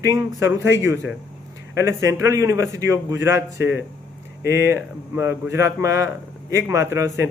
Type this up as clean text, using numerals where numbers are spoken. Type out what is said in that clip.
શરૂ થઈ ગયું છે. એટલે central university of Gujarat છે એ ગુજરાતમાં એકમાત્ર.